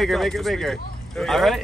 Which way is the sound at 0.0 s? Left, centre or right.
Centre.